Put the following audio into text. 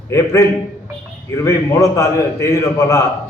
April 23వ తేదీ లోపల.